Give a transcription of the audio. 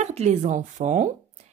Les enfants.